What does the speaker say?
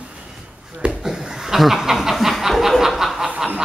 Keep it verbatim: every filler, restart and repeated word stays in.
Right.